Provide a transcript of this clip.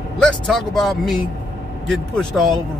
Let's talk about me getting pushed all over.